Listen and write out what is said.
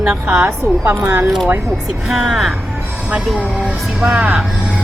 นะคะ สูงประมาณ 165 มาดูซิว่า